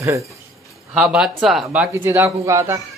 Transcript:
हा भातचा, बाकीचे दाखवू का आता?